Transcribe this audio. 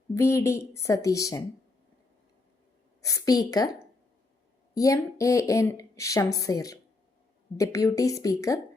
V.D. Satheesan. Speaker MAN Shamseer. Deputy Speaker.